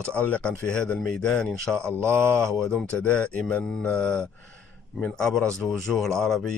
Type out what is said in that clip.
متألقا في هذا الميدان إن شاء الله، ودمت دائما من أبرز الوجوه العربية.